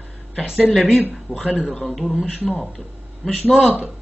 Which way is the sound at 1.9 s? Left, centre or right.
Centre.